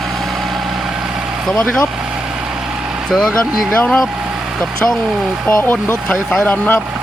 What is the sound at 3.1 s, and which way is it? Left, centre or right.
Speech, centre.